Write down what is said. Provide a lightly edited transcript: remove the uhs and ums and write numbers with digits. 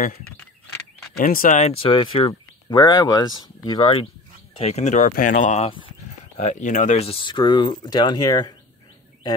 Inside, so if you're where I was, you've already taken the door panel off. You know, there's a screw down here.